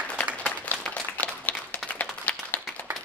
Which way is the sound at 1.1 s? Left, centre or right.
Left.